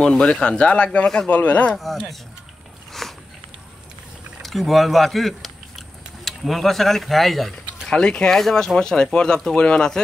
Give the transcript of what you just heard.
মন ভরে খান, যা লাগবে আমার কাছে বলবে না। আচ্ছা। কি বলবো আকি, মন করছে খালি খেয়াই যায়। খালি খেয়ে যাওয়ার সমস্যা নাই, পর্যাপ্ত পরিমাণ আছে।